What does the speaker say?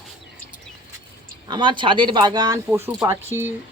আমার ছাদের বাগান, পশু পাখি।